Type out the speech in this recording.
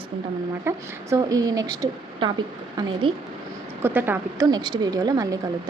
చేసుకుంటాం అనమాట. సో ఈ నెక్స్ట్ టాపిక్ అనేది కొత్త టాపిక్తో నెక్స్ట్ వీడియోలో మళ్ళీ కలుద్దాం.